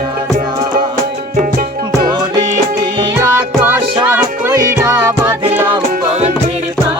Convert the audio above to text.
যায়। দড়ি দিয়া কষা কইরা বাঁধলাম বন্ধের।